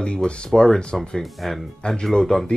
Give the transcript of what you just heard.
Was sparring something, and Angelo Dundee.